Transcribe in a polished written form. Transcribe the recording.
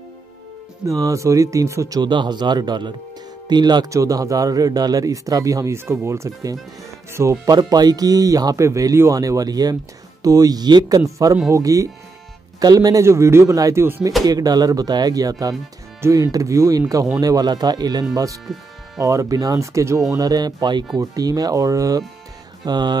Sorry $314,000, $3,14,000, इस तरह भी हम इसको बोल सकते हैं। सो पर पाई की यहाँ पे वैल्यू आने वाली है, तो ये कंफर्म होगी। कल मैंने जो वीडियो बनाई थी उसमें $1 बताया गया था, जो इंटरव्यू इनका होने वाला था एलन मस्क और बिनांस के जो ओनर हैं, पाई को टीम है और।